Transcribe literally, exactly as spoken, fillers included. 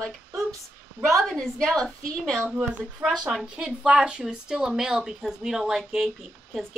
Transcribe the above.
Like, oops, Robin is now a female who has a crush on Kid Flash, who is still a male because we don't like gay people, because